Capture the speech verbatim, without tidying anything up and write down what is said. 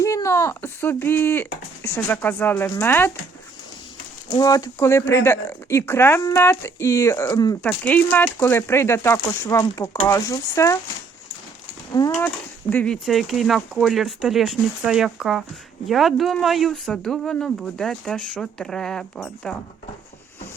Сіно собі ще заказали мед. От, коли прийде і крем-мед, і ем, такий мед, коли прийде, також вам покажу все. От, дивіться, який на колір столешниця яка. Я думаю, в саду воно буде те, що треба. Да.